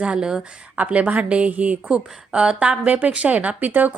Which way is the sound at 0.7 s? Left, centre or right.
Right.